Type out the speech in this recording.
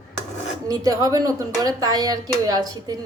নিতে হবে নতুন করে, তাই আর কি ওই আলসিতে।